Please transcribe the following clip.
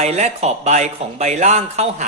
และขอบใบของใบล่างเข้าหา